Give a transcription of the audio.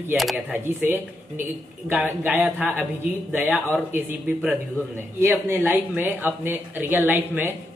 किया गया था, जिसे गाया था अभिजीत दया और ACP Pradyumna ने। ये अपने लाइफ में, अपने रियल लाइफ में।